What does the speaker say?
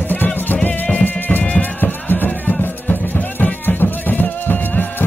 (no speech)